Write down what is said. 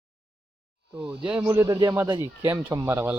તો જય મુરલીધર, જય માતાજી, કેમ છો મારા વાલા?